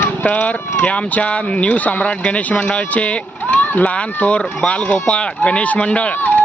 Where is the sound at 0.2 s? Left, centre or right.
Left.